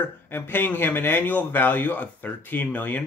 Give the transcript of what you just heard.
and paying him an annual value of $13 million.